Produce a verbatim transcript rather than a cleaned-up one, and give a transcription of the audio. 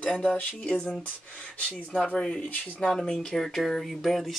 And uh, she isn't. She's not very, she's not a main character. You barely